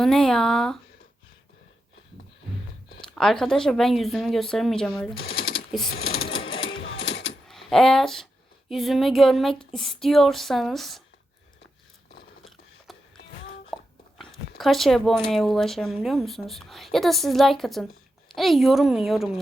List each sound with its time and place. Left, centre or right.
0.0 s a woman's voice: centre
3.0 s a woman's voice: centre
5.9 s speech: left
6.2 s sewing machine: left
6.7 s a sound: left
7.4 s a woman's voice: centre
12.9 s music: centre
13.7 s a sound: centre
14.6 s a woman's voice: centre